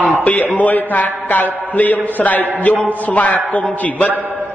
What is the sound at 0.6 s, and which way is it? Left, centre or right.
A man's voice, left.